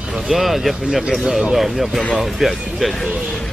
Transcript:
Да, у меня прям 5 было.